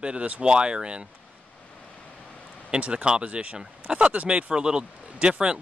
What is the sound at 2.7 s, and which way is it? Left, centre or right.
Speech, right.